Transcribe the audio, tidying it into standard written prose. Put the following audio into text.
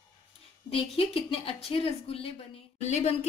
देखिए कितने अच्छे रसगुल्ले बने। रसगुल्ले बनके।